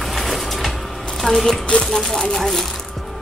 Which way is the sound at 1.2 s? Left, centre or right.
Centre.